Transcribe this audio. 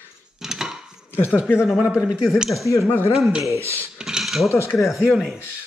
Estas piezas nos van a permitir hacer castillos más grandes, otras creaciones.